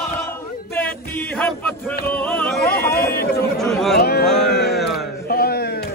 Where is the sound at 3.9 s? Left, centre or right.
Left.